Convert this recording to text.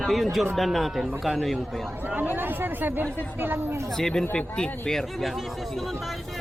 Yung Jordan natin, magkano yung pair? Ano lang sir, 750 lang yun. 750 pair. Yan mga kasiti.